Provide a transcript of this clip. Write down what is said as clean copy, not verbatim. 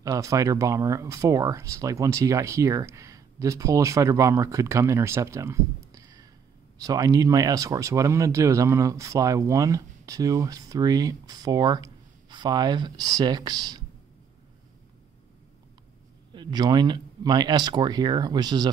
fighter bomber 4. So like once he got here, this Polish fighter bomber could come intercept him. So I need my escort. So what I'm going to do is I'm going to fly 1, 2, 3, 4, 5, 6. Join my escort here, which is a